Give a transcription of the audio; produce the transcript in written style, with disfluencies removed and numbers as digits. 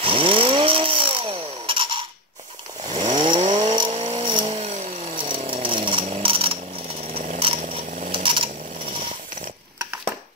(no speech)